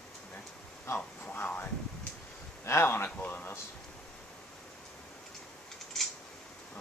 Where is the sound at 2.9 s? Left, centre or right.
Left.